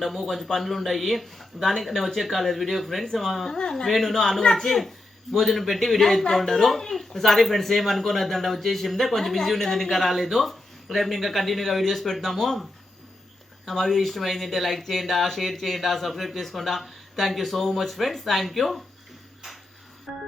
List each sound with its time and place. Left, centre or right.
0.0 s speech: centre
3.5 s speech: centre
3.8 s speech: centre
13.7 s speech: centre